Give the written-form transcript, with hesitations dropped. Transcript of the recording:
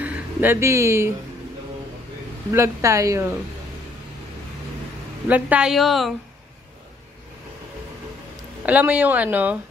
Daddy, vlog tayo. Vlog tayo. Alam mo yung ano?